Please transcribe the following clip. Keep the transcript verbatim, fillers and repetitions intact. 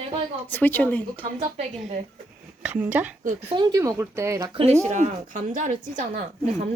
내가 이거 Switzerland. 이거 감자백인데. 감자? 그 퐁듀 먹을 때 라클렛이랑 감자를 찌잖아. 근데 감자.